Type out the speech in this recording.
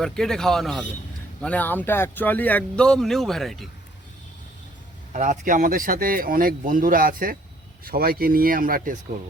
এবার কেটে খাওয়ানো হবে। মানে আমটা অ্যাকচুয়ালি একদম নিউ ভ্যারাইটি। আর আজকে আমাদের সাথে অনেক বন্ধুরা আছে, সবাইকে নিয়ে আমরা টেস্ট করব।